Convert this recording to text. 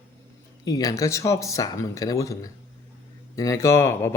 อีกอันก็ชอบ3เหมือนกันนะพูดถึงนะ ยังไงก็เบา